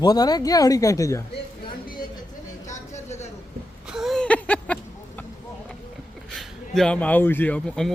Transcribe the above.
તારે ક્યાં હળી કાઢે જા. જે આમ આવું છે, અમુક.